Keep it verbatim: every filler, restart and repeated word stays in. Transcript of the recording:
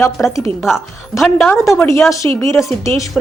ಪ್ರತಿಬಿಂಬ. ಭಂಡಾರದ ಒಡೆಯ ಶ್ರೀ ವೀರಸಿದ್ದೇಶ್ವರ.